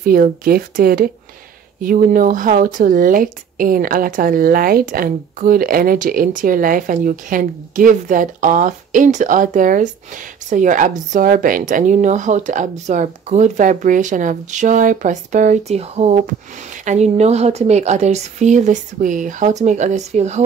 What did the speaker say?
Feel gifted. You know how to let in a lot of light and good energy into your life, and you can give that off into others. So you're absorbent and you know how to absorb good vibration of joy, prosperity, hope, and you know how to make others feel this way, how to make others feel